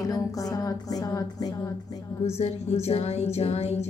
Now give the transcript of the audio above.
का साथ नहीं, गुजर ही जाएंगे।